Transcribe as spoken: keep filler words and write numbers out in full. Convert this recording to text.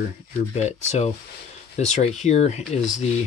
Your bit. So this right here is the